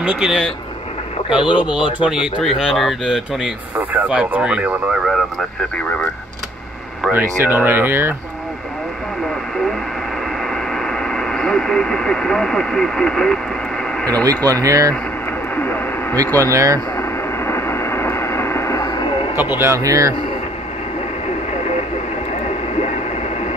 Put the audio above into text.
Looking at a little below 28,300 to 28.53. Albany, Illinois, right on the Mississippi River. Got a signal right here. Got a weak one here. Weak one there. A couple down here.